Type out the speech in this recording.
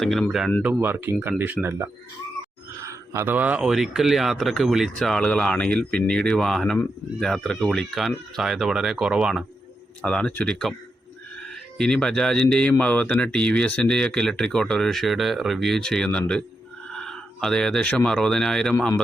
എങ്കിലും രണ്ടും വർക്കിംഗ് കണ്ടീഷനല്ല. അഥവാ ഒരിക്കൽ യാത്രക്ക് വിളിച്ച ആളുകളാണെങ്കിൽ പിന്നീട് ഈ വാഹനം യാത്രക്ക് വിളിക്കാൻ സാധ്യത വളരെ കുറവാണ്. അതാണ് ചുരുക്കം. ഇനി ബജാജിന്റെയും അതുപോലെ തന്നെ TVSന്റെയും ഒക്കെ ഇലക്ട്രിക് ഓട്ടോറിക്ഷയുടെ റിവ്യൂ ചെയ്യുന്നുണ്ട്. അത് ഏകദേശം 60,000.